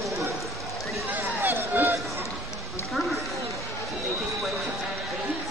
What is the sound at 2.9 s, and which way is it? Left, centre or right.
Run, centre.